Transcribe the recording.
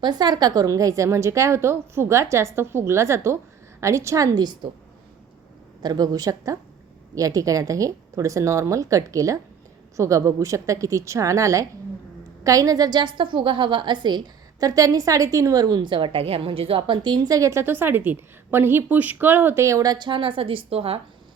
पण सारखा करून घ्यायचा आहे. म्हणजे काय होतो, फुगा जास्त फुगला जातो आणि छान दिसतो. तर बघू शकता या ठिकाणी आता हे थोडंसं नॉर्मल कट केलं. फुगा बघू शकता किती छान आला आहे. काही ना जर जास्त फुगा हवा असेल तर त्यांनी 3.5वर उंचवटा घ्या, म्हणजे जो आपण 3चा घेतला तो 3.5, पण ही पुष्कळ होते, एवढा छान असा दिसतो हा.